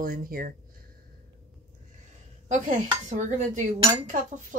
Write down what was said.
In here. Okay, so we're going to do 1 cup of flour.